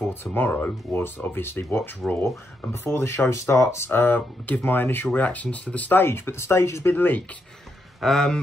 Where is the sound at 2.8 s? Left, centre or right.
Left.